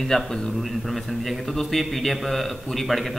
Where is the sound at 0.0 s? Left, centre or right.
Centre.